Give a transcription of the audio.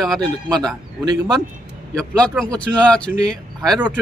Angade nikman·a. Uni gimin ia pilakrangko chinga chingni higher